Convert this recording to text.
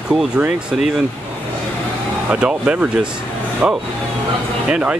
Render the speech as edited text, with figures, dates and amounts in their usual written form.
Cool drinks and even adult beverages. Oh, and ice.